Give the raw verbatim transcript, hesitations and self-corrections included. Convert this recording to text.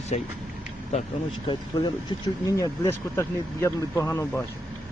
Цей. Так, а ну чекайте, хвилину. Чуть-чуть, ні, ні, близько так не, я погано бачу.